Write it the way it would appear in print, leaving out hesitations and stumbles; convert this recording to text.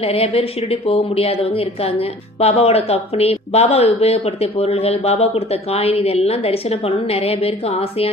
நிறைய பேர் ஷிரடி போக முடியாதவங்க இருக்காங்க. பாபாவோட கஃப்னி, பாபாவை உபயோகப்படுத்திய பொருள்கள், பாபா கொடுத்த காயின், இதெல்லாம் தரிசனம் பண்ணணும்னு நிறைய பேருக்கு ஆசையா.